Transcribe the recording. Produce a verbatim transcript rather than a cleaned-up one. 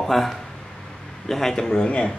Ha, giá hai trăm rưỡi ngàn.